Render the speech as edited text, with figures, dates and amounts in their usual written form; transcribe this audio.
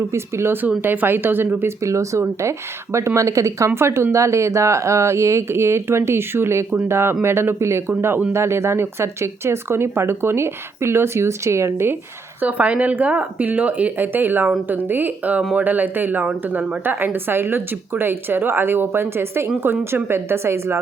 Rupees pillows ఉంటాయి, 5000 rupees pillows ఉంటాయి. But మనకి అది కంఫర్ట్ ఉందా లేదా, ఎటువంటి ఇష్యూ లేకుండా, మెడ నొప్పి లేకుండా ఉందా లేదా అని ఒకసారి చెక్ చేసుకొని పడుకొని పిల్లోస్ యూజ్ చేయండి. సో ఫైనల్గా పిల్లో అయితే ఇలా ఉంటుంది, మోడల్ అయితే ఇలా ఉంటుంది అనమాట. అండ్ సైడ్లో జిప్ కూడా ఇచ్చారు. అది ఓపెన్ చేస్తే ఇంకొంచెం పెద్ద సైజ్ లాగా.